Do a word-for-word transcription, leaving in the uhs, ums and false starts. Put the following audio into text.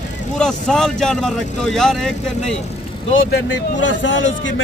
पूरा साल जानवर रखते हो यार, एक दिन नहीं, दो दिन नहीं, पूरा साल उसकी।